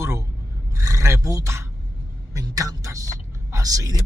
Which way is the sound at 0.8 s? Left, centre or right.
Right.